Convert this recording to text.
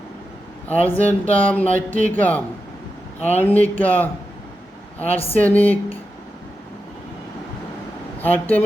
Argentum nitricum, arnica, arsenic.